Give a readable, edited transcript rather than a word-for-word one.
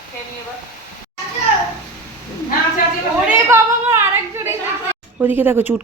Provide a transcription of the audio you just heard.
ওরে বাবা, আমার আরেকজন। ওদিকে দেখো।